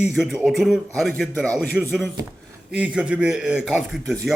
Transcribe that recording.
İyi kötü oturur, hareketlere alışırsınız. İyi kötü bir kas kütlesi.